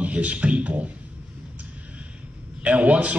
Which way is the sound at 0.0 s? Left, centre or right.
Right.